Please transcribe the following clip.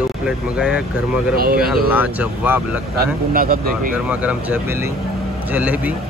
दो प्लेट मंगाया, गर्मा गर्म क्या लाजवाब लगता है। अन्नपूर्णा सब देखेंगे। गर्मा गर्म जलेबी।